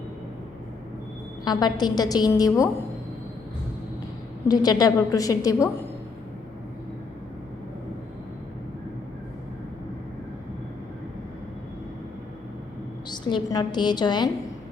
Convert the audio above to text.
আবার 3টা চেইন দিব, 2টা ডাবল ক্রোশেট দিব। স্লিপ not দিয়ে জয়েন।